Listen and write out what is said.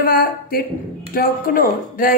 તે ટ્રકનો ડ્રાઈવર.